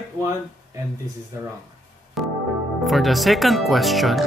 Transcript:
One, and this is the wrong one. For the second question,